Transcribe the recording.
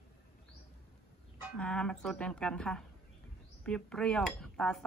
มาซดนำกันค่ะ เปรี้ยวๆ ตา